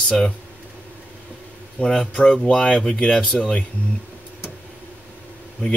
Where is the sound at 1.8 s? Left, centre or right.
Centre.